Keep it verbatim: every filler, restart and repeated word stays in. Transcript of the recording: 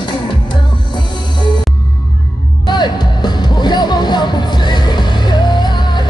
不要梦到不起。